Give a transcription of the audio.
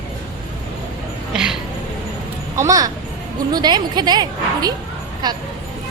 অমা গুন্নু দেয়, মুখে দেয় পুরি, খাক।